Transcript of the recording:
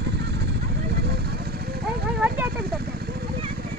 এই ওই।